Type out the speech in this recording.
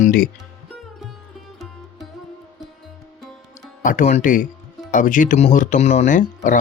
ఉంది. అటువంటి అభిజిత్ ముహూర్తంలోనే.